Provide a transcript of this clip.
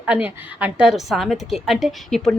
అని అంటారు సామెతకి. అంటే ఇప్పుడు.